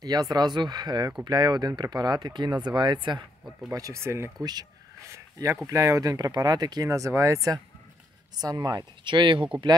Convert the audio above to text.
Я зразу купляю один препарат, який називається, от побачив сильний кущ. Я купляю один препарат, який називається Sunmite. Що я його купляю?